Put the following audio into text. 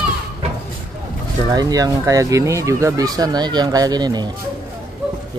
Selain yang kayak gini juga bisa naik yang kayak gini nih.